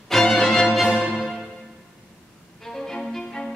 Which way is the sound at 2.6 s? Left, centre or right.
Centre.